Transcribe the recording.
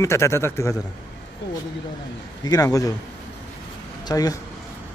따다다닥 들어가잖아. 또 어디 일어나니? 이게 난 거죠. 자, 이거.